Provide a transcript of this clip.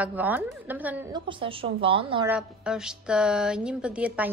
Pak vonë, domethënë nuk është se shumë vonë, ora është 11 pa.